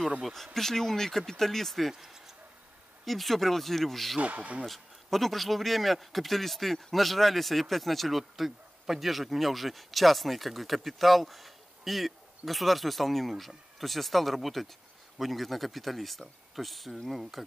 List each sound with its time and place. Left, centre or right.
0.6 s speech: centre
1.9 s speech: centre
3.1 s speech: centre
4.2 s speech: right
4.6 s speech: centre